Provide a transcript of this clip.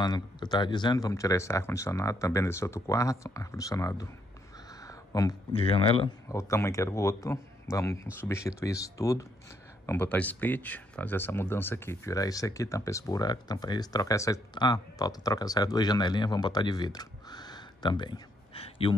Eu estava dizendo, vamos tirar esse ar-condicionado também nesse outro quarto. Ar-condicionado, vamos de janela, olha o tamanho que era o outro. Vamos substituir isso tudo. Vamos botar split, fazer essa mudança aqui, tirar isso aqui, tampar esse buraco, tampar esse, trocar essa... Ah, falta trocar essas duas janelinhas, vamos botar de vidro também. E o